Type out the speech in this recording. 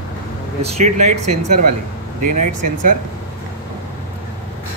Street light sensor वाली, day night sensor.